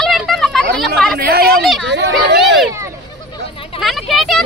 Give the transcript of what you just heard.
పెడతాను. మరి వీళ్ళ పరిస్థితి ఏంది? నన్ను కేటీఆర్.